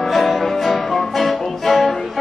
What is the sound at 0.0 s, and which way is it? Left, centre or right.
Music, centre.